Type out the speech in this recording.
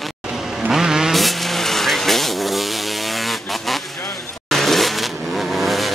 Take